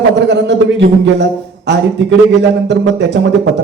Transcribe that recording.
पत्रकारांना तुम्ही घेऊन गेलात आणि तिकडे गेल्यानंतर मग त्याच्यामध्ये पत्र.